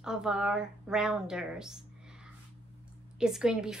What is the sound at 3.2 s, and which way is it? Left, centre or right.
Speech, centre.